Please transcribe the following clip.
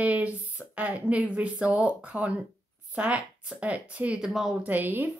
New resort concept to the Maldives.